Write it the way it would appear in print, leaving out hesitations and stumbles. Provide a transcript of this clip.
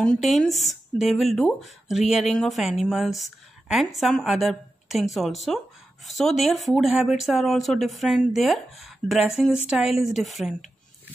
Mountains they will do rearing of animals and some other things also. So their food habits are also different, their dressing style is different.